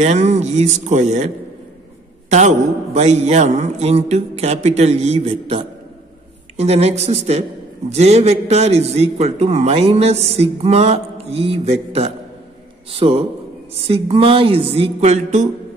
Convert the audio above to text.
N E square tau by m into capital E vector. In the next step, J vector is equal to minus sigma E vector. So sigma is equal to